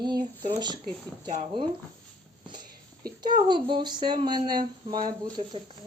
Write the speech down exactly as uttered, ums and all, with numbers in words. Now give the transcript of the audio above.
І трошки підтягую. Підтягую, бо все в мене має бути таке.